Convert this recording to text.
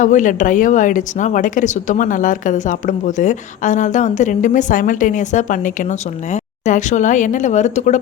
இல்லை ட்ரையாவோ ஆகிடுச்சுன்னா வடைக்கறி சுத்தமாக நல்லா இருக்காது சாப்பிடும்போது. அதனால தான் வந்து ரெண்டுமே சைமல்டேனியஸாக பண்ணிக்கணும்னு சொன்னேன். ஆக்சுவலாக எண்ணெயில் வறுத்து கூட.